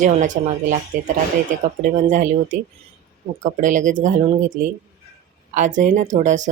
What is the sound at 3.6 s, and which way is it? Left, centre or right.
Speech, right.